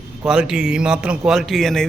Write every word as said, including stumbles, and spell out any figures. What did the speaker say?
Quality ఈ మాత్రం quality అనేది.